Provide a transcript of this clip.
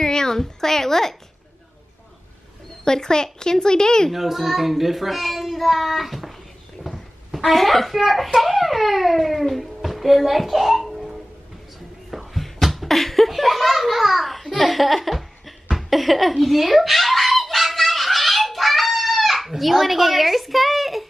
Around. Claire, look. What did Claire Kinsley do? You notice anything different? And I have short hair. Do you like it? You do? I want to get my hair cut! You want to get yours cut?